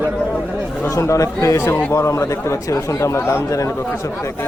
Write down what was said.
রসুনটা অনেক ফ্রেশ এবং বড় আমরা দেখতে পাচ্ছি। রসুনটা আমরা দাম জানিয়ে নিব কৃষক থেকে।